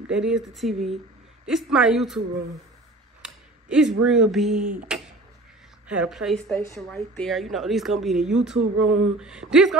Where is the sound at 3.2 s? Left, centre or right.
Centre.